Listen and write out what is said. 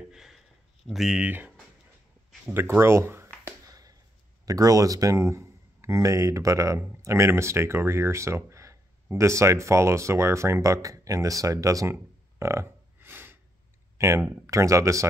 The grill has been made, but I made a mistake over here. So this side follows the wireframe buck and this side doesn't. And turns out this side